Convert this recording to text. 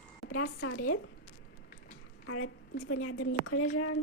Dobra, sorry. Ale dzwoniła do mnie koleżanka.